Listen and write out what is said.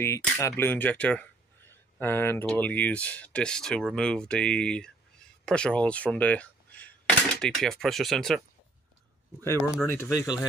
The AdBlue injector, and we'll use this to remove the pressure holes from the DPF pressure sensor. Okay, we're underneath the vehicle here.